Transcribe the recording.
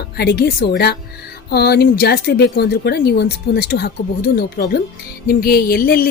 ಅಡಿಗೆ ಸೋಡಾ. ನಿಮ್ಗೆ ಜಾಸ್ತಿ ಬೇಕು ಅಂದರೂ ಕೂಡ ನೀವು ಒಂದು ಸ್ಪೂನಷ್ಟು ಹಾಕೋಬಹುದು, ನೋ ಪ್ರಾಬ್ಲಮ್. ನಿಮಗೆ ಎಲ್ಲೆಲ್ಲಿ.